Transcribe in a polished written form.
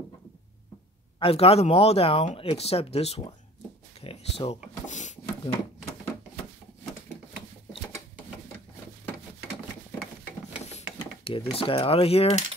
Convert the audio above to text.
I've got them all down except this one. Okay, so I'm gonna get this guy out of here.